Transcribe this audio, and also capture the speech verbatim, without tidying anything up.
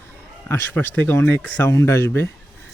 আশপাশ থেকে অনেক সাউন্ড আসবে।